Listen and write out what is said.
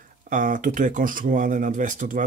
A toto je konštruované na 220.